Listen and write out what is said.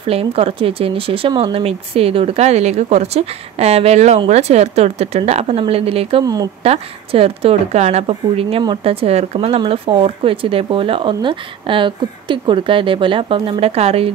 Flame കുറച്ച് വെച്ചതിന് ശേഷം ഒന്ന് മിക്സ് ചെയ്ത് കൊടുക്കുക. അതിലേക്ക് കുറച്ച് വെള്ളവും കൂടെ ചേർത്ത് കൊടുത്തിട്ടുണ്ട്. അപ്പോൾ നമ്മളിതിലേക്ക് മുട്ട ചേർത്ത് കൊടുക്കുകയാണ്. അപ്പോൾ പുഴുങ്ങിയ മുട്ട ചേർക്കുമ്പോൾ നമ്മൾ ഫോർക്ക് വെച്ച് ഇതേപോലെ ഒന്ന് കുത്തി കൊടുക്കുക ഇതേപോലെ. അപ്പം നമ്മുടെ കറി.